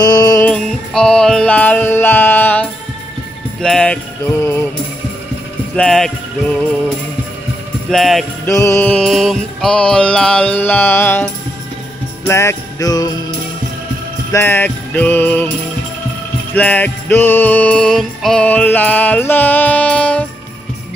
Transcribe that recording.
Oh la la, black dung, black dung, black dung, oh la la, black dung, black dung, black dung, oh la la.